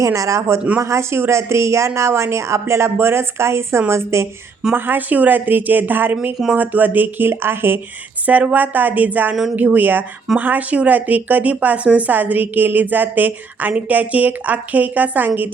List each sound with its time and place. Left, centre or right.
0.0 s speech: right
4.7 s speech: right
8.3 s speech: right